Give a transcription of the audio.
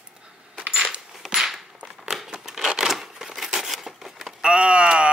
Ah!